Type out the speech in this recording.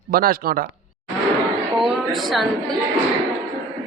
Banaskantha. Om Shanti.